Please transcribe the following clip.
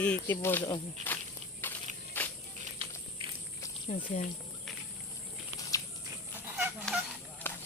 Tibo doon. Yan siya.